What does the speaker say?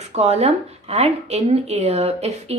Column and Fe.